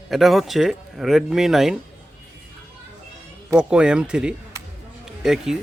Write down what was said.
এটা হচ্ছে Redmi 9, Poco M3 একই।